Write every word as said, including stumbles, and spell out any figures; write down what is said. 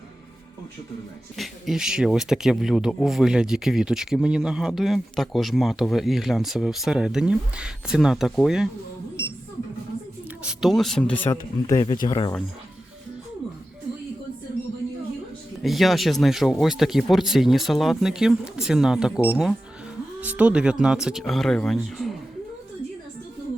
І ще ось таке блюдо у вигляді квіточки мені нагадує. Також матове і глянцеве всередині. Ціна такої сто сімдесят дев'ять гривень. Я ще знайшов ось такі порційні салатники. Ціна такого сто дев'ятнадцять гривень.